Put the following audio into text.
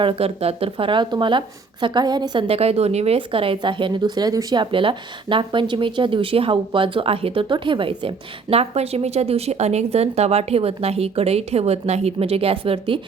करतात. तर फराळ तुम्हाला सकाळी आणि संध्याकाळी दोन्ही वेळेस करायचा आहे आणि दुसऱ्या दिवशी आपल्याला नागपंचमीच्या दिवशी हा उपवास जो आहे तर तो ठेवायचा आहे. नागपंचमीच्या दिवशी अनेक जण तवा ठेवत नाही, कढई ठेवत नाहीत, म्हणजे गॅसवरती.